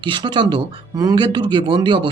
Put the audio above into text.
কৃষ্ণচন্দ্র মুঙ্গের দুর্গে বন্দী।